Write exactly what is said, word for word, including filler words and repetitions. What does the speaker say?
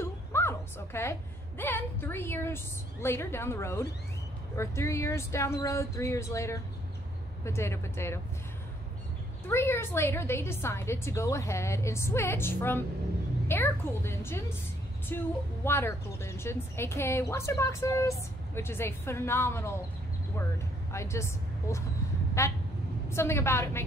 Models, okay? Then three years later down the road, or three years down the road, three years later, potato, potato. Three years later, they decided to go ahead and switch from air-cooled engines to water-cooled engines, A K A Wasserboxers, which is a phenomenal word. I just, that, something about it makes